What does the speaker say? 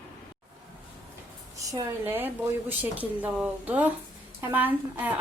Şöyle boyu bu şekilde oldu. Hemen.